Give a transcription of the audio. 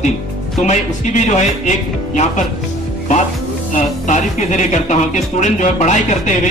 तो मैं उसकी भी जो है एक यहाँ पर बात तारीफ के जरिए करता हूँ कि स्टूडेंट जो है पढ़ाई करते हुए।